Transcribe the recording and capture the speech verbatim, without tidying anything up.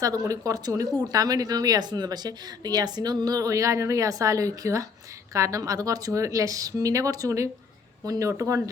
അതും കൂടി കുറച്ചും കൂടി കൂട്ടാൻ വേണ്ടിയിട്ടാണ് റിയാസ് നിന്നത്. പക്ഷേ റിയാസിനൊന്ന് ഒരു കാര്യം റിയാസ് ആലോചിക്കുക, കാരണം അത് കുറച്ചും കൂടി ലക്ഷ്മിനെ കുറച്ചും കൂടി മുന്നോട്ട് കൊണ്ട്.